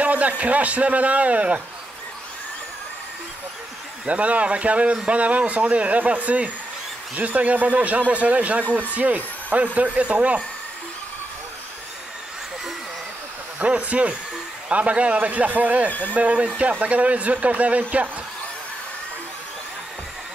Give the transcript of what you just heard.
On accroche le meneur. Le meneur va quand même une bonne avance. On est reparti. Justin Carbonneau, Jean Beausoleil, Jean Gauthier. 1, 2 et 3. Gauthier en bagarre avec Laforêt, le numéro 24, la 98 contre la 24.